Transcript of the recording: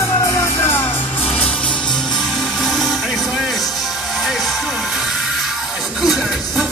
Eso es Scooter.